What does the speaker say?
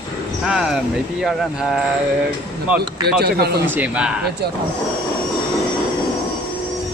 那没必要让他冒这个风险吧。不要叫他。